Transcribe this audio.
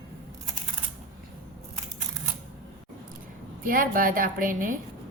ત્યારબાદ આપણે એને